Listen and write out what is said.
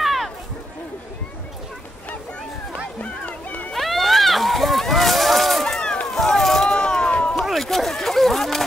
Come here, come here.